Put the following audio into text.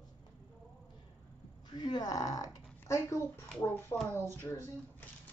Jack Eichel Profiles jersey.